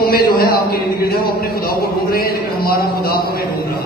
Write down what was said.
में जो है आपके इर्द गिर्द है, वो अपने खुदा को ढूंढ रहे हैं, लेकिन हमारा खुदा हमें ढूंढ रहा है।